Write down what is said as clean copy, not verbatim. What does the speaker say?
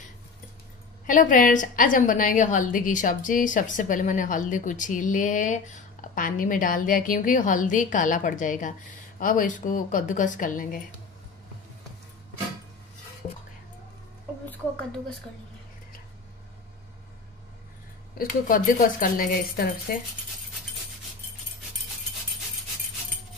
Hello friends, आज हम बनाएंगे हल्दी की सब्जी। सबसे पहले मैंने हल्दी को छील लिए है, पानी में डाल दिया क्योंकि हल्दी काला पड़ जाएगा। अब इसको कद्दूकस कर लेंगे। अब इसको कद्दूकस कर लेंगे। इसको कद्दूकस कर लेंगे इस तरफ से।